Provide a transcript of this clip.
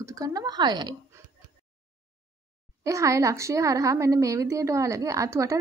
එකතු කරනවා 6යි. ඒ 6 ලක්ෂ්‍යය හරහා මෙන්න මේ විදිහට ඔයාලගේ අත් වට.